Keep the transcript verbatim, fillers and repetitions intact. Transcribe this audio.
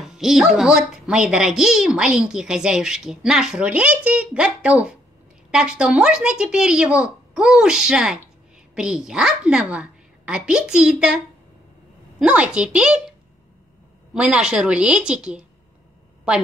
Ну вот, мои дорогие маленькие хозяюшки, наш рулетик готов. Так что можно теперь его кушать. Приятного аппетита! Ну а теперь мы наши рулетики